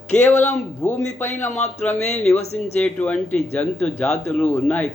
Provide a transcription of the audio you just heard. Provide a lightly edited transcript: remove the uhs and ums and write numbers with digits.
కేవలం భూమిపైన మాత్రమే నివసించేటువంటి జంతు జాతులు ఉన్నాయి.